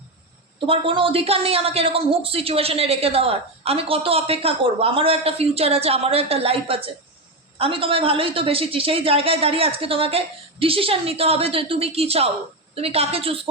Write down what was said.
তোমার কোনো অধিকার নেই আমাকে এরকম হুক সিচুয়েশনে রেখে দেওয়ার। আমি কত অপেক্ষা করব? আমারও একটা ফিউচার আছে, আমারও একটা লাইফ আছে। আমি তোমায় ভালোই তো বেসেছি। সেই জায়গায় দাঁড়িয়ে আজকে তোমাকে ডিসিশন নিতে হবে তো তুমি কি চাও, তুমি কাকে চুজ।